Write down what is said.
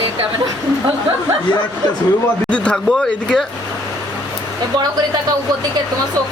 Camera. থাকবো এদিকে। বড় করে তাকাও উপর দিকে, তোমার চোখ।